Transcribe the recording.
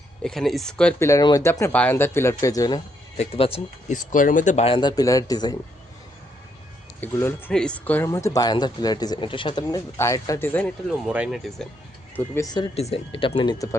এখানে স্কোয়ার পিলারের মধ্যে আপনি বারান্দার পিলার পেয়ে যাবেন। দেখতে পাচ্ছেন স্কোয়ারের মধ্যে বারান্দার পিলারের ডিজাইন। এগুলো হলো আপনার স্কোয়ারের মধ্যে বারান্দার পিলারের ডিজাইন। এটার সাথে আপনার আরেকটা ডিজাইন, এটা হলো মোরাইনা ডিজাইন, পরিবেশের ডিজাইন, এটা আপনি নিতে পারেন।